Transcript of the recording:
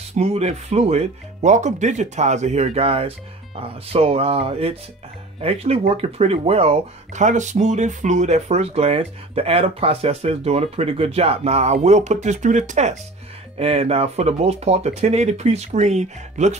Smooth and fluid. Wacom Digitizer here, guys. It's actually working pretty well, kind of smooth and fluid at first glance. The Atom processor is doing a pretty good job. Now, I will put this through the test. And for the most part, the 1080p screen looks